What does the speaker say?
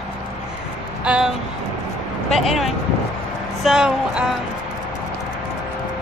But anyway, so.